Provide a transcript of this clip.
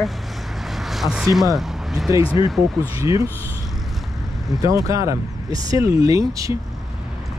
Acima de 3.000 e poucos giros. Então, cara, excelente.